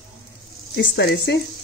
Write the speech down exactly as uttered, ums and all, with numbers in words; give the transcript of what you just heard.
इस तरह से।